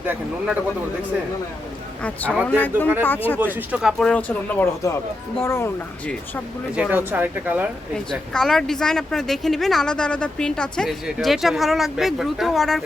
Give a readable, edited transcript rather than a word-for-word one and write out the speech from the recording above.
দেখেন ওড়নাটা কত বড় দেখছেন? আচ্ছা, ওড়না একদম আমাদের দোকানের মূল 5 হাতের। বৈশিষ্ট্য কাপড়ের হচ্ছে ওড়না বড় হতে হবে। বড় ওড়না। জি। এই যে এটা সবগুলো বড়। হচ্ছে আরেকটা কালার, এই যে দেখেন। কালার ডিজাইন আপনারা দেখে নেবেন, আলাদা আলাদা প্রিন্ট আছে। এই যে এটা হচ্ছে যেটা ভালো লাগবে দ্রুত back partটা। Order.